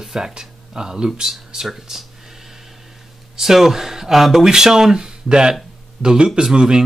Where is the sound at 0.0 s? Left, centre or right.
Centre.